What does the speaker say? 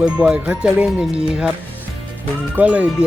บ่อยๆเขาจะเล่นอย่างนี้ครับ ผมก็เลยเบียด